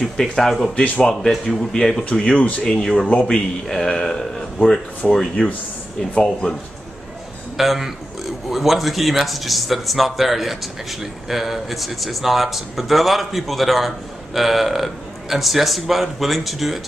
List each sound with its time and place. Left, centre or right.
0.0 s a man's voice: centre
2.0 s speech: left
3.1 s speech: centre
3.6 s a man's voice: centre
7.5 s a man's voice: centre